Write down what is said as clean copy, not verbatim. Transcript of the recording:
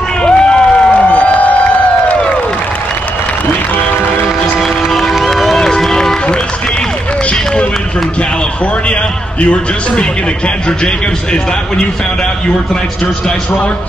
She flew in from California. You were just speaking to Kendra Jacobs. Is that when you found out you were tonight's Dirt Dice Roller?